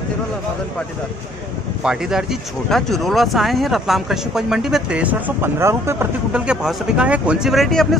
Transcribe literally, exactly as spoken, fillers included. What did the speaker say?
चिरोला मदन पाटीदार। पाटीदार जी छोटा चिरोला से आए हैं। रतलाम कृषि उपज मंडी में तिरसठ सौ पंद्रह रुपए प्रति क्विंटल के भाव से बिका है। कौन सी वैरायटी अपने?